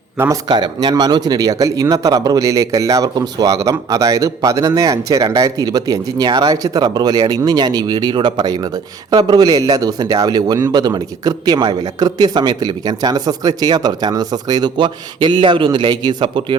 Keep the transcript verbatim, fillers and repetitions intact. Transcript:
നമസ്കാരം, ഞാൻ മനോജ് നെടിയാക്കൽ. ഇന്നത്തെ റബ്ബർ വിലയിലേക്ക് എല്ലാവർക്കും സ്വാഗതം. അതായത് പതിനൊന്ന് അഞ്ച് രണ്ടായിരത്തി ഇരുപത്തി അഞ്ച് ഞായറാഴ്ചത്തെ റബ്ബർ വിലയാണ് ഇന്ന് ഞാൻ ഈ വീഡിയോയിലൂടെ പറയുന്നത്. റബ്ബർ വില എല്ലാ ദിവസവും രാവിലെ ഒൻപത് മണിക്ക് കൃത്യമായ വില കൃത്യസമയത്ത് ലഭിക്കാൻ ചാനൽ സബ്സ്ക്രൈബ് ചെയ്യാത്തവർ ചാനൽ സബ്സ്ക്രൈബ് ചെയ്ത് വെക്കുക. എല്ലാവരും ഒന്ന് ലൈക്ക് ചെയ്ത് സപ്പോർട്ട് ചെയ്യണം.